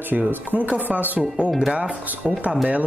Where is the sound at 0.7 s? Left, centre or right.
Right.